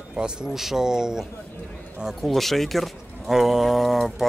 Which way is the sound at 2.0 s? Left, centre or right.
Centre.